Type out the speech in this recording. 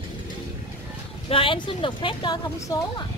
Rồi em xin được phép cho thông số ạ.